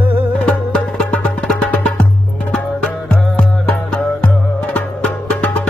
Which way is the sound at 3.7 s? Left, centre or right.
Left.